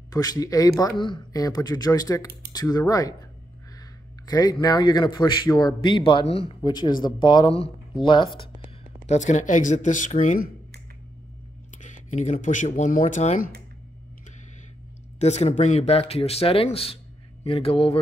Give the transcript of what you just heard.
Push the A button and put your joystick to the right. Okay, now you're going to push your B button, which is the bottom left. That's going to exit this screen. And you're going to push it one more time. That's going to bring you back to your settings. You're going to go over